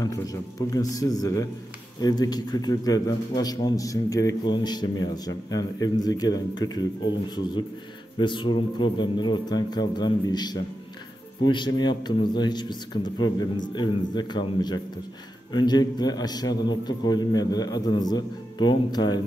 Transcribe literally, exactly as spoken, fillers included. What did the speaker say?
Hocam, bugün sizlere evdeki kötülüklerden ulaşmanız için gerekli olan işlemi yazacağım. Yani evinize gelen kötülük, olumsuzluk ve sorun problemleri ortadan kaldıran bir işlem. Bu işlemi yaptığımızda hiçbir sıkıntı probleminiz evinizde kalmayacaktır. Öncelikle aşağıda nokta koyduğum yerlere adınızı, doğum tarihinizi,